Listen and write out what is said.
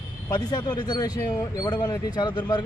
10% reservation ఇవ్వడం అనేది చాలా దుర్మార్గం.